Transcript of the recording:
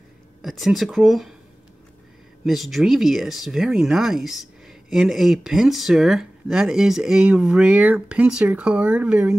A Tentacruel. Misdreavus, very nice. And a Pinsir. That is a rare Pinsir card. Very